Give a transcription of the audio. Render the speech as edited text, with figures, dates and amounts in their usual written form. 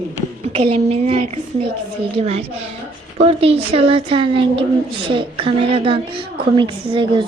Kalemimin arkasında iki silgi var. Bu arada inşallah ten rengim kameradan komik size.